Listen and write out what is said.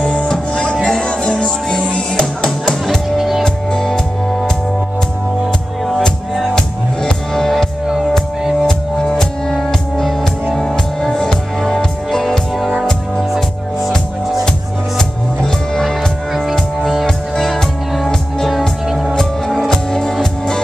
Never speak.